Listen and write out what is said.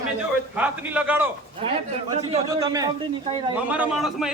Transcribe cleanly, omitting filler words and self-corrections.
તમે જો હાથ નહીં લગાડો, પછી જોજો તમે અમારા માણસમાં.